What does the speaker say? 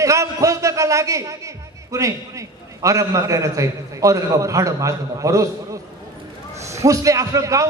काम खोज्नका लागि कुनै अरबमा गएर चाहिँ अरूको भाँडो माझ्नु नपरोस्। उसले आफ्नो गाउँ।